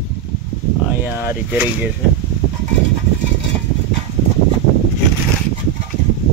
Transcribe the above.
અહીંયા આ રીતે રહી જશે.